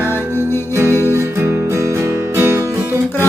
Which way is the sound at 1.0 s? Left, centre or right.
Right.